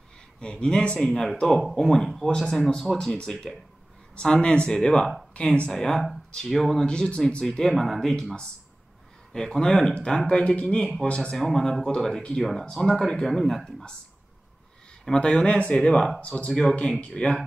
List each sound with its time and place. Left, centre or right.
0.4 s speech: centre
3.2 s speech: centre
5.3 s speech: left
5.7 s speech: centre
6.9 s speech: centre
7.7 s speech: centre
11.3 s speech: centre
15.1 s speech: left